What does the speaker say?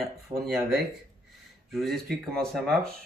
Fourni avec. Je vous explique comment ça marche.